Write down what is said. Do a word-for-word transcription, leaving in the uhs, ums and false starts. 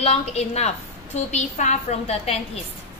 Long enough to be far from the dentist.